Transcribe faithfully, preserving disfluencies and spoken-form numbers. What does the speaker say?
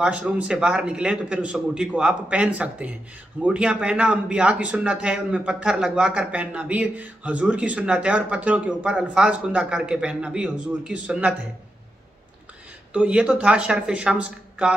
Washroom से बाहर निकलें तो फिर उस अंगूठी को आप पहन सकते हैं। अंगूठियाँ पहनना अम्बिया की सुन्नत है, उनमें पत्थर लगवा कर पहनना भी हजूर की सुन्नत है और पत्थरों के ऊपर अल्फाज कुंदा करके पहनना भी हजूर की सुन्नत है। तो ये तो था शर्फ़ शम्स का।